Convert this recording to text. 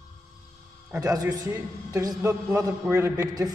And as you see, there is not a really big difference.